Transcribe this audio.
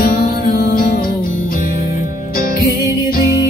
Donna, where can you be?